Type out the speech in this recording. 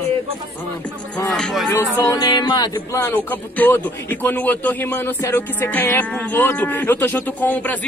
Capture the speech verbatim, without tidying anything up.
Eu sou o Neymar, driblando o campo todo. E quando eu tô rimando, sério que cê cai é pro lodo. Eu tô junto com o Brasil.